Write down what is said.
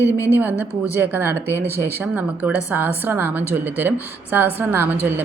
തിരുമേനി വന്ന് പൂജയൊക്കെ നടത്തിയതിന് ശേഷം നമുക്കിവിടെ സഹസ്രനാമം ചൊല്ലിത്തരും. സഹസ്രനാമം.